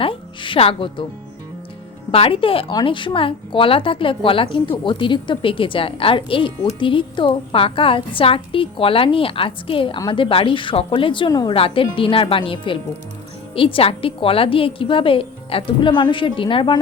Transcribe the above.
স্বাগত। বাড়িতে অনেক সময় কলা থাকলে কলা কিন্তু অতিরিক্ত পেকে যায়, আর এই অতিরিক্ত পাকা চারটি কলা নিয়ে আজকে আমাদের বাড়ির সকলের জন্য রাতের ডিনার বানিয়ে ফেলবো। এই চারটি কলা দিয়ে কিভাবে এতগুলো মানুষের ডিনার বানা।